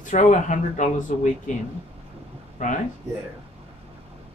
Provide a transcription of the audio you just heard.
Throw $100 a week in, right? Yeah.